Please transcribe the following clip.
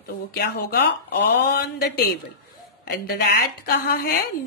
तो वो क्या होगा? On the table. And rat कहाँ है?